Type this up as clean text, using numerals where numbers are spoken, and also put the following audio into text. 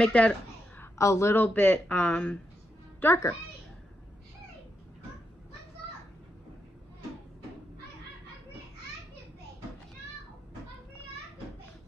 Make that a little bit darker.